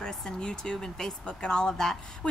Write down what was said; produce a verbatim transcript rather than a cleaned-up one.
And YouTube and Facebook and all of that.